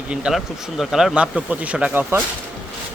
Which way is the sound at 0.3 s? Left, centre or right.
Centre.